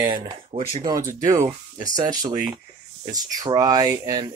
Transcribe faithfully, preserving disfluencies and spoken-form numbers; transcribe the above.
And what you're going to do essentially is try and